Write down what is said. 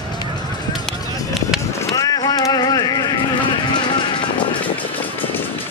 ہوئے ہوئے ہوئے ہوئے۔